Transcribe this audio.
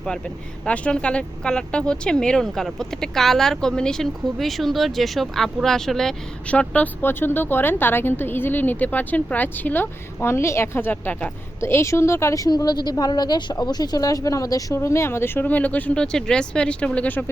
পারবেন। Last one কালারটা হচ্ছে মেরুন কালার। প্রত্যেকটা কালার কম্বিনেশন খুবই সুন্দর। যেসব আপুরা আসলে শর্ট টপস পছন্দ করেন, তারা কিন্তু ইজিলি নিতে পারছেন। প্রাইস ছিল অনলি 1000 টাকা। তো এই সুন্দর কালেকশনগুলো যদি ভালো লাগে, অবশ্যই চলে আসবেন আমাদের শোরুমে। আমাদের শোরুমের লোকেশনটা হচ্ছে dress fair, eastern Mallika shopping.